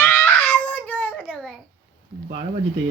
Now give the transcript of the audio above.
বারবার জিতে।